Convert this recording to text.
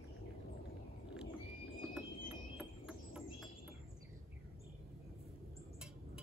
(no speech)